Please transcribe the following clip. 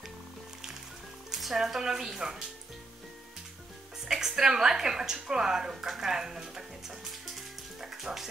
Co je na tom novýho? S extra mlékem a čokoládou, kakaem nebo tak něco. Tak to asi.